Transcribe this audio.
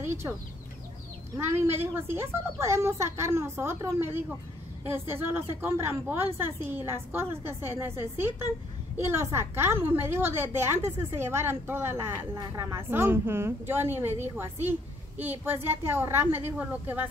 Dicho. Mami me dijo, si eso lo podemos sacar nosotros, me dijo, solo se compran bolsas y las cosas que se necesitan y lo sacamos, me dijo, desde antes que se llevaran toda la ramazón. Johnny me dijo así, y pues ya te ahorras, me dijo, lo que vas.